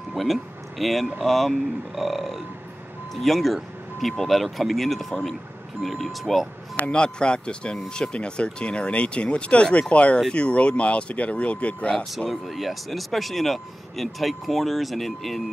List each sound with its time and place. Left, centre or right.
0.1 s speech: centre
6.9 s speech: left
12.3 s speech: centre